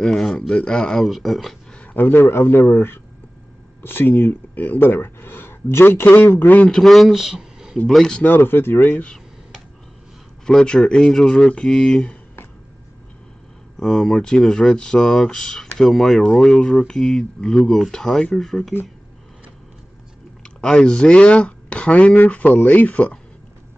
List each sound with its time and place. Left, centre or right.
0.0 s speech: centre
2.0 s speech: left
6.8 s speech: centre
7.7 s speech: centre
8.4 s speech: left
10.4 s speech: centre
13.7 s speech: centre
20.4 s speech: centre